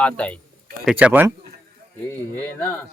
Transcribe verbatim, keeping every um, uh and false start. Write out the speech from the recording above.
आत आहे. त्याच्या पण. हे हे ना.